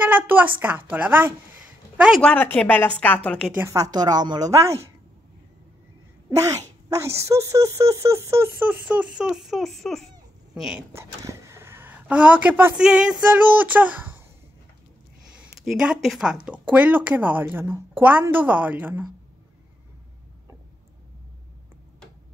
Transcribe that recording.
Nella tua scatola, vai. Vai, guarda che bella scatola che ti ha fatto Romolo, vai. Dai, vai, su, su, su, su, su, su, su, su, su, su. Niente. Oh, che pazienza, Lucio. I gatti fanno quello che vogliono, quando vogliono.